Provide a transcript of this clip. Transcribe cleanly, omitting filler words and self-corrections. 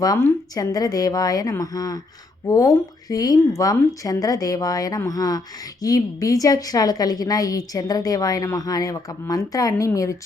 వం చంద్రదేవాయ నమః. ఓం హ్రీం వం చంద్రదేవాయ నమః. ఈ బీజాక్షరాలు కలిగిన ఈ చంద్రదేవాయ నమః అనే ఒక మంత్రాన్ని మీరు